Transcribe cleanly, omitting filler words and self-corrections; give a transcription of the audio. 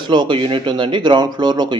లో ఒక యూనిట్ ఉందండి, గ్రౌండ్ ఫ్లోర్లో ఒక.